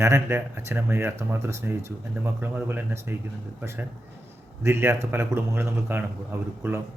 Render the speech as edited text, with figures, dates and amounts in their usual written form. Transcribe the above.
ഞാൻ എന്റെ അച്ഛനമ്മയെ അത്രമാത്രം സ്നേഹിച്ചു, എന്റെ മക്കളും അതുപോലെ എന്നെ സ്നേഹിക്കുന്നുണ്ട്. പക്ഷേ ഇതില്ലാത്ത പല കുടുംബങ്ങളും നമ്മൾ കാണുമ്പോൾ അവർക്കുള്ള.